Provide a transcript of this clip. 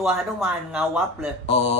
ตัวหนุมานเงาวับเลย อ๋อ